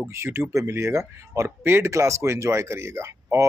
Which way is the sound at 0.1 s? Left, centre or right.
Right.